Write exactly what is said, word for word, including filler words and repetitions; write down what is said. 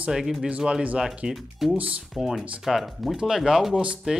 Consegue visualizar aqui os fones. Cara, muito legal, gostei.